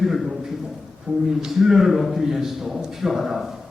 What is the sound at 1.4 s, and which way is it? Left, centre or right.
A man's voice, centre.